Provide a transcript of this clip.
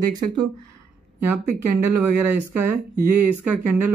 देख सकते हो यहाँ पे कैंडल वगैरह इसका है, ये इसका कैंडल।